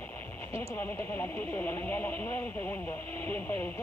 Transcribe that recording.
En este momento son las 7 de la mañana, 9 segundos, tiempo del